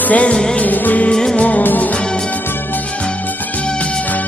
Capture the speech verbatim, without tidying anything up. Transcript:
Sevgilim ol.